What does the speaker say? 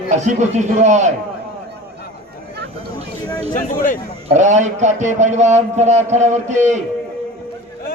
अशी गोष्टी सुरू आहे. राय काटे पैलवान, चला आखाड्यावरती.